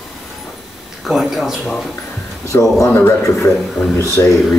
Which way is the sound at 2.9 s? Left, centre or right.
Left.